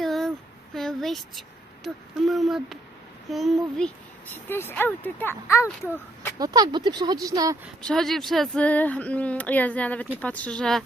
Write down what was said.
Wyjść, to mama mówi, że to jest auto, to auto. No tak, bo ty przechodzisz przez. Jezu, ja nawet nie patrzę, że.